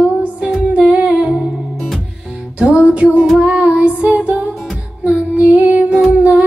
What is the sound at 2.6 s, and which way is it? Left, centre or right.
Music, centre.